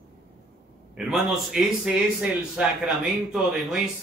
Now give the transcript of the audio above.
Hermanos, ese es el sacramento de nuestra